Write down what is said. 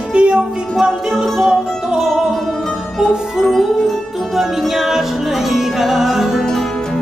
E eu vi quando ele voltou o fruto da minha asneira.